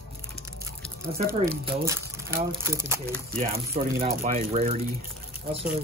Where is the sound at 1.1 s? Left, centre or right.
Right.